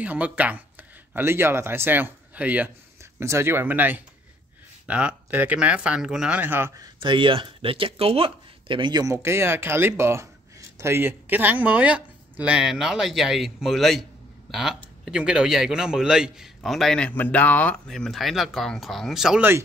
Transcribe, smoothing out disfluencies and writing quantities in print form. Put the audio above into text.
Không có cần. Lý do là tại sao thì mình sơ cho các bạn bên đây. Đó, đây là cái má phanh của nó này ha. Thì để chắc cú á, thì bạn dùng một cái caliper. Thì cái tháng mới á là nó là dày 10 ly. Đó, nói chung cái độ dày của nó 10 ly. Còn đây nè, mình đo thì mình thấy nó còn khoảng 6 ly.